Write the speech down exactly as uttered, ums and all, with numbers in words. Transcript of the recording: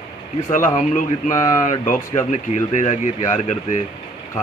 कि साला हम लोग इतना डॉग्स के साथ में खेलते जाके प्यार करते।